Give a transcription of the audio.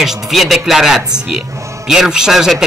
Dwie deklaracje. Pierwsza, że te